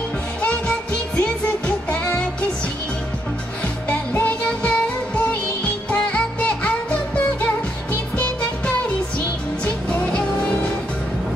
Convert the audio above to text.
描き続けた景色、誰がなんて言ったってあなたが見つけた光信じて。